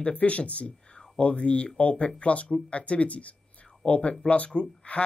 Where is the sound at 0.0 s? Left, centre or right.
Left.